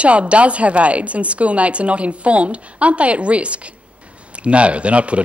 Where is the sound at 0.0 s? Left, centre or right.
Right.